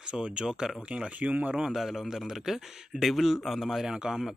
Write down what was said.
So joker, ஓகேங்களா? ஹியூமரும் வந்து அதில் வந்து இருந்திருக்கு. டெவில் அந்த மாதிரியான.